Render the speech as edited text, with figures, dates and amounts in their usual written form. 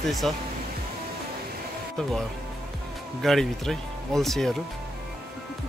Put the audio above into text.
त्यही छ घर गाडीभित्रै अल्छीहरू।